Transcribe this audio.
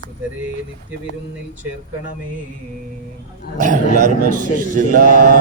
സുതരെ നിത്യവിരുന്നിൽ ചേർക്കണമേ. എല്ലാവരും ശിക്ഷിച്ചില്ല.